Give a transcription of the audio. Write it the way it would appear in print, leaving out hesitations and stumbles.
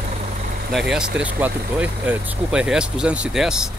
Da RS 342, desculpa, RS 210.